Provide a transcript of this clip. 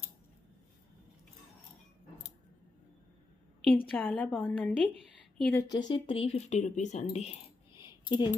ఇది చాలా బాగుందండి. ఇది వచ్చేసి 350 రూపీస్ అండి. ఇది.